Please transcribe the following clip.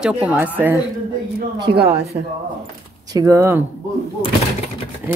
조금 왔어요. 비가 와서. 지금.